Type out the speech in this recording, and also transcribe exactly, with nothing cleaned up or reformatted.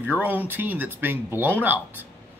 Your own team that's being blown out.